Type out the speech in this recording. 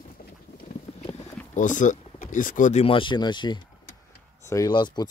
O să îi scot din mașină și să-i las puțin.